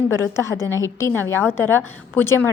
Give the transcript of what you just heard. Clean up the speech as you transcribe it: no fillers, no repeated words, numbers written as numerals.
ಬರುತ್ತೋ ಅದನ್ನು ಇಟ್ಟು ನಾವು ಯಾವ ಥರ ಪೂಜೆ.